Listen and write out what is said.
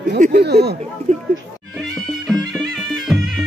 हो।